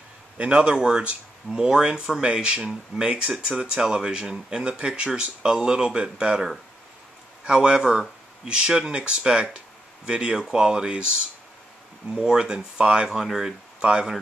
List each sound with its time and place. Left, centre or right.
0.4 s speech: right
7.4 s speech: centre
13.1 s speech: centre
13.7 s speech: centre